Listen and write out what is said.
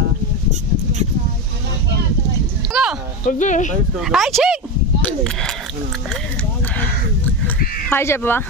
Hi చెప్పవా?